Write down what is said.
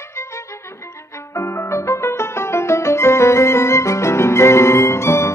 (no speech)